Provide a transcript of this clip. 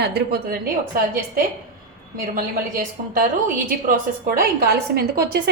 అదిరిపోతుందండి. ఒకసారి చేస్తే మీరు మళ్ళీ మళ్ళీ చేసుకుంటారు. ఈజీ ప్రాసెస్ కూడా. ఇంకా ఆలస్యం ఎందుకు, వచ్చేసి.